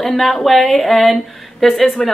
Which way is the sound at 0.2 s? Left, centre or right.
Centre.